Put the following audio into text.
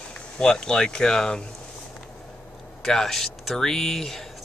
What, like, gosh, three